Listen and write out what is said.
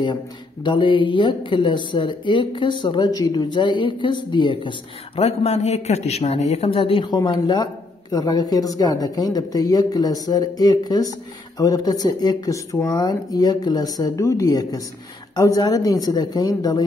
دەڵێ یەک لەسەر x ڕەگی دووجای x dx. ڕەگمان هەیە، کەرتیشمان هەیە. یەکەم جار دێین خۆمان لە ڕەگەکەی ڕزگار دەکەین، دەبتە یەک لەسەر x، ئەوە دەبتە چ؟ x توان یەک لەسەر دوو dx. ئەو جارە دێین چ دەکەین؟ دەڵێ.